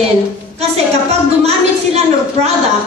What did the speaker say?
Kasi kapag gumamit sila ng product,